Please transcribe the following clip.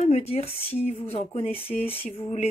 Me dire si vous en connaissez, si vous les